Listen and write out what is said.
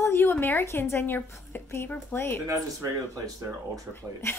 All you Americans and your paper plates. They're not just regular plates, they're ultra plates.